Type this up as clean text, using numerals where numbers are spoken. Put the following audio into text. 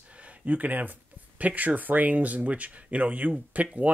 You can have picture frames in which, you know, you pick one.